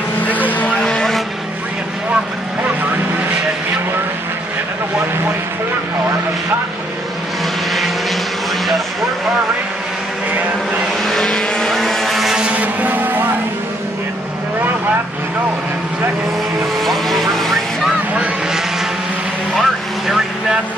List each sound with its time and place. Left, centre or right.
0.2 s vehicle: left
0.7 s vehicle: centre
11.1 s vehicle: centre
12.5 s music: right
16.8 s vehicle: centre
18.1 s vehicle: centre
19.5 s vehicle: centre